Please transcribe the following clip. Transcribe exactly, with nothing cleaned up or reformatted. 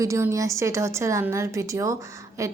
Video নিয়ে আসছি, এটা হচ্ছে রান্নার ভিডিও।